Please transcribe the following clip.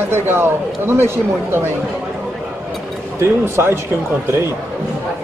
Legal. Eu não mexi muito também. Tem um site que eu encontrei.